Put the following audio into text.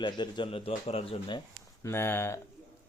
এদের জন্য দোয়া করার জন্য।